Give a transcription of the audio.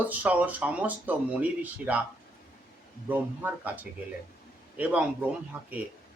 সহ সমস্ত মুনি ঋষিরা ব্রহ্মার কাছে গেলেন এবং ব্রহ্মাকে